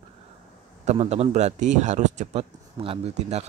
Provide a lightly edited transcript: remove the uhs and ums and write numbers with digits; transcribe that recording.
Teman-teman berarti harus cepat mengambil tindakan.